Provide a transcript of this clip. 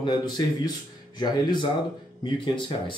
né, do serviço já realizado, R$ 1.500.